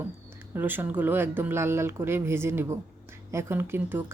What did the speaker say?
রসুনগুলো একদম লাল লাল করে ভেজে নেব। এখন কিন্তু।